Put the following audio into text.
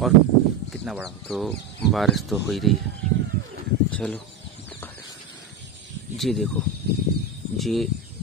और कितना बड़ा। तो बारिश तो हो ही रही है। चलो जी देखो जी।